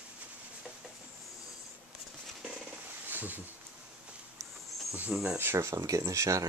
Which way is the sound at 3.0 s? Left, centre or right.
Right.